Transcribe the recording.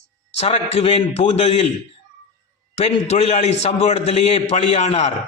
சரக்கு வேன் புகுந்ததில் பெண் தொழிலாளி சம்பவ இடத்திலேயே பலியானார்.